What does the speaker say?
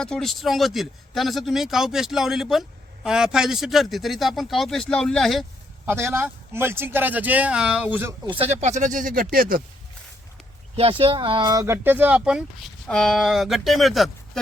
थोडी स्ट्रॉंग होतील. त्यानुसार तुम्ही काव पेस्ट लावलेली पण फायदेशीर ठरते. तर इथं आपण काव पेस्ट लावलेली आहे. आता याला मल्चिंग करायचं. जे ऊसाच्या पाचड्याचे जे गट्टे येतात, हे असे गट्टेचं आपण गट्टे मिळतात.